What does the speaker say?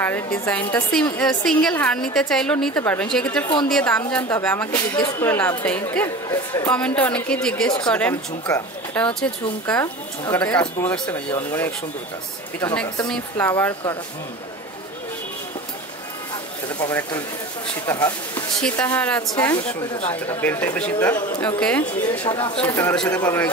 হারের ডিজাইনটা সিঙ্গেল হার নিতে চাইলেও নিতে পারবেন, সেক্ষেত্রে ফোন দিয়ে দাম জানতে হবে, আমাকে জিজ্ঞেস করে লাভ নেই। ওকে, কমেন্টে অনেকেই জিজ্ঞেস করেন। ঝুমকা, এটা হচ্ছে ঝুমকা। ঝুমকাটা কাজগুলো দেখছেন, এই অনেক অনেক সুন্দর কাজ, একদমই ফ্লাওয়ার করা। সেটা পাবেন একটা সীতাহার, সীতাহার আছে, সুন্দর সীতাটা, বেল টাইপের সীতা। ওকে, সীতাহারের সাথে পাবেন।